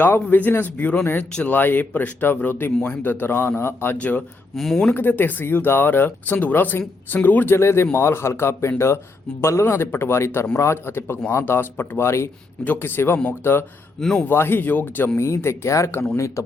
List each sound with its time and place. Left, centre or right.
0.0 s speech: left
2.7 s a man's voice: centre
3.0 s speech: left
3.9 s speech: left
4.5 s speech: centre
4.9 s speech: left
12.6 s speech: left
14.0 s a man's voice: centre
14.3 s speech: left
15.2 s a man's voice: left